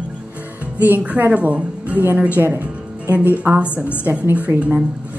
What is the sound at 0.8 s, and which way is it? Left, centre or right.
Speech, right.